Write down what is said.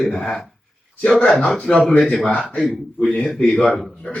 နာခြေထောက်ကနောက်ခြေထောက်ထုတ်တဲ့ချိန်မှာအဲ့ဝိညာဉ်သေသွားပြီ။